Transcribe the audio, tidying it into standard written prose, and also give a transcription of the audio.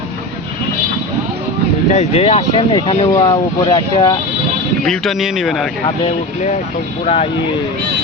এটাই যে আসেন এখানে উপরে আসে ভিউটা নিয়ে নেবেন আর কি। ছাদে উঠলে সব পুরা।